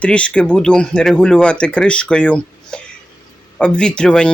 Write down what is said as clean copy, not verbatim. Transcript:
Трішки буду регулювати кришкою обвітрювання.